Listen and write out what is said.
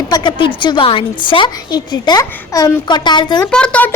ഇപ്പൊക്കെ തിരിച്ചു വാങ്ങിച്ച് ഇട്ടിട്ട് കൊട്ടാരത്തിൽ നിന്ന് പുറത്തോട്ട്.